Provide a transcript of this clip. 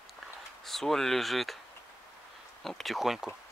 Соль лежит. Ну, потихоньку.